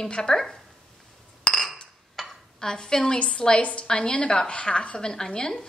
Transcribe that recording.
Pepper, a thinly sliced onion, about half of an onion.